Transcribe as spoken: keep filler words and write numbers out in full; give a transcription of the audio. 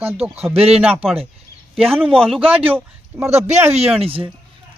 કાન તો ખબર ના પડે. પેહાનું મોહલું કાઢ્યો, મારે તો બે વિયાણી છે.